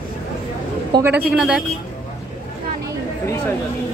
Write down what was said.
Pocket আছে কিনা দেখ।